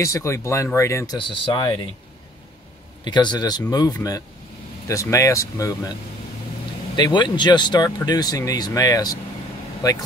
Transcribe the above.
Basically blend right into society because of this movement, this mask movement. They wouldn't just start producing these masks. Like